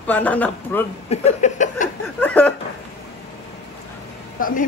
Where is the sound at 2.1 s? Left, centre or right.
Centre.